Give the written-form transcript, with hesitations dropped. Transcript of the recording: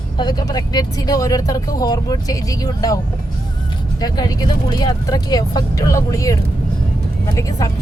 അതൊക്കെ പ്രഗ്നൻസിയിൽ ഓരോരുത്തർക്കും hormone changing ഉണ്ടാവും. ഞാൻ കഴിക്കുന്ന ഗുളിക അത്രയ്ക്ക് എഫക്റ്റുള്ള ഗുളികയാണ്. അല്ലെങ്കിൽ.